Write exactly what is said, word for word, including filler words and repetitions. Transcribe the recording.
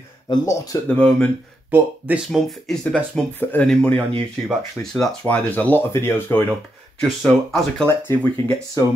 a lot at the moment, but this month is the best month for earning money on YouTube actually, so that's why there's a lot of videos going up, just so as a collective we can get so